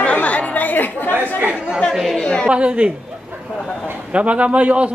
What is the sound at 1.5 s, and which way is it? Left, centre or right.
Chatter, right.